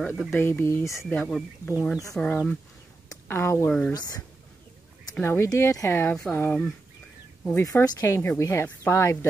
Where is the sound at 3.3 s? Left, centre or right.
Left.